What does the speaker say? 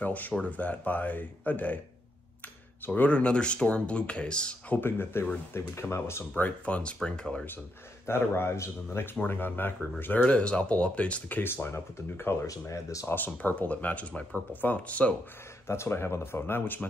Fell short of that by a day. So I ordered another Storm Blue case, hoping that they would come out with some bright, fun spring colors. And that arrives, and then the next morning on MacRumors, there it is. Apple updates the case lineup with the new colors, and they add this awesome purple that matches my purple phone. So that's what I have on the phone now, which